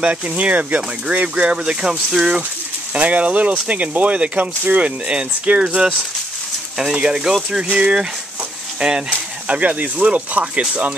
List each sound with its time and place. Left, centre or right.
0.0 s speech: right
2.9 s speech: right
9.5 s speech: right